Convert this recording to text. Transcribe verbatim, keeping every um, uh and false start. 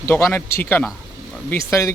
দোকানের ঠিকানা বিস্তারিত।